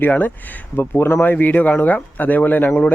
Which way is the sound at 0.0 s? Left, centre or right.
Left.